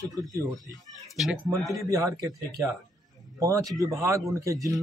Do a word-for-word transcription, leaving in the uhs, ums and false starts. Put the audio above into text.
स्वीकृति होती। तो मुख्यमंत्री बिहार के थे क्या? पांच विभाग उनके जिम्मे।